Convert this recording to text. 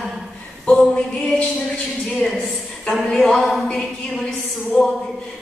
Полный вечных чудес, там лиан перекинулись своды.